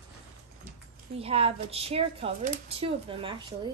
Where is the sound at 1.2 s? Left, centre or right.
Centre.